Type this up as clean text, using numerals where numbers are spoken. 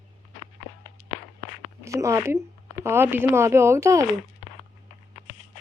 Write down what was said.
Bizim abim. Aa, bizim abi orada abim.